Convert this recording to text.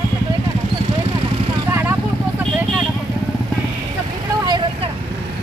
सगळे काढा, सगळे काढा, काढा फोटो, सगळे काढा फोटो, सगळीकडे व्हायरल करा.